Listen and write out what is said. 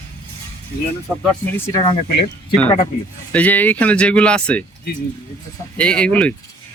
এগুলো হলো সব 10 মিলি চিটাগাঙ্গের প্লেট, চিটকাটা প্লেট। এই যে এইখানে যেগুলো আছে, জি জি জি, এগুলো সব এগুলোই।